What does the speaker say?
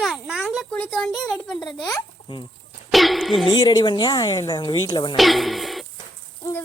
நாங்களே குழி தோண்டி ரெடி பண்றது. ம், நீ ரெடி பண்ணியா இல்லை உங்கள் வீட்டில் பண்ணாங்க? எங்க.